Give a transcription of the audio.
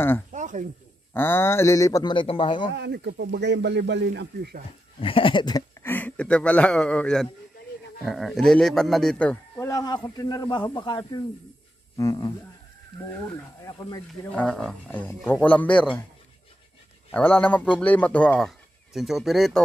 Sa akin. Ah, ililipat mo na itong bahay mo. Ah, ano ko pa bagay yung bali-balin ang pisa. Ito pala, oo, yan. Oo, ililipat na dito. Wala nga ako tinrabaho, baka ito yung buo na. Ay ako may ginawa. Oo, ayan. Kukulamber. Ay, wala namang problema to, ah. Since operator.